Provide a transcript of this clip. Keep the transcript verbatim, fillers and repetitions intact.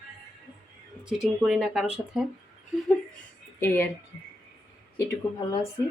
Cheating করি না কারোর সাথে, এই আর কি, এটুকু ভালো আছি।